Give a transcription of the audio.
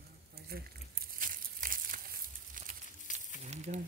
Right here.